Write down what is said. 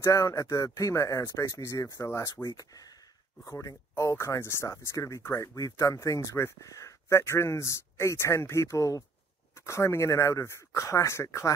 Down at the Pima Air and Space Museum for the last week, recording all kinds of stuff. It's going to be great. We've done things with veterans, A-10 people, climbing in and out of classic